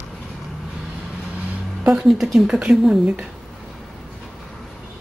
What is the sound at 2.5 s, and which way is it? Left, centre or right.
Speech, centre.